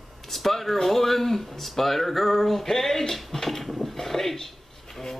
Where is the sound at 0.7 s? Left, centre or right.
Centre.